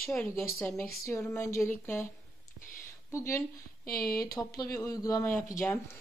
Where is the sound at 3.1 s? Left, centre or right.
Left.